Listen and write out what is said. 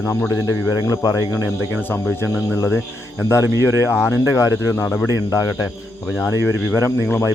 നമ്മളോട് ഇതിന്റെ വിവരങ്ങൾ പറയുകയാണ്, എന്തൊക്കെയാണ് സംഭവിച്ചതെന്നുള്ളത്. എന്തായാലും ഈ ഒരു ആനന്റെ കാര്യത്തിൽ നടപടി ഉണ്ടാകട്ടെ. അപ്പോൾ ഞാൻ ഈ ഒരു വിവരം നിങ്ങളുമായി.